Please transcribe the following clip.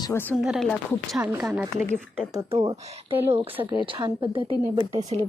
वसुंधराला खूप छान कानातले गिफ्ट देतो तो. ते लोक सगळे छान पद्धतीने बड्डे सेलिब्रेट.